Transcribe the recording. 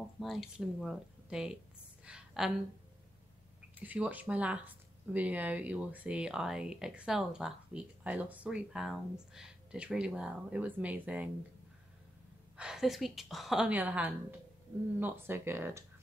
Of my Slimming World updates. If you watched my last video, you will see I excelled last week. I lost 3 pounds, did really well. It was amazing. This week, on the other hand, not so good.